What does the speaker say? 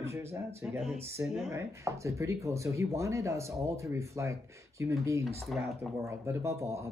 Measures that, so you got it Synod, right? So it's pretty cool. So he wanted us all to reflect human beings throughout the world, but above all,